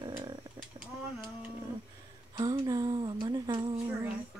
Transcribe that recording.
Oh no. Oh no, I'm gonna know.